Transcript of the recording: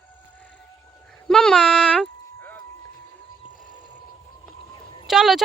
মাম্মা চলো।